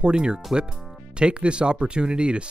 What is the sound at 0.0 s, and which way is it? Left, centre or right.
Speech, right.